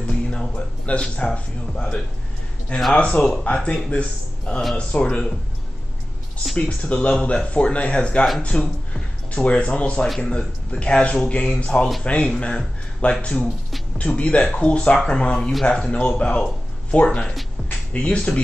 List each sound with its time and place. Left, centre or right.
0.0 s music: left
1.1 s speech: centre
6.5 s speech: left